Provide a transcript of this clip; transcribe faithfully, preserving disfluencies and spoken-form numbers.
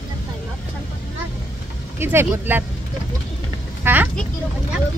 Kinsay budlat? Ha?